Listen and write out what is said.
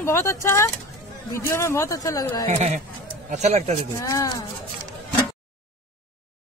बहुत अच्छा है, वीडियो में बहुत अच्छा लग रहा है। अच्छा लगता है दीदी। हाँ।